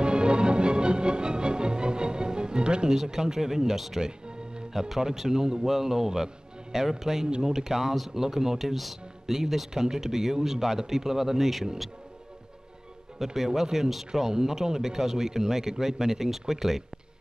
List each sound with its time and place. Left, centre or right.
0.0 s music: right
2.9 s a man's voice: centre
7.9 s speech: centre
8.2 s a man's voice: centre
13.2 s a man's voice: centre
14.3 s a man's voice: centre